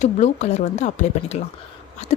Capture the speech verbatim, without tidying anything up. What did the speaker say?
Blue colour வந்து apply பண்ணிக்கலாம். அதுக்கு.